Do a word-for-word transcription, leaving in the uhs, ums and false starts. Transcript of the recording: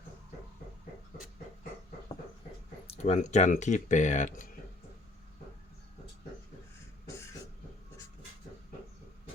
วันจันทร์ที่แปด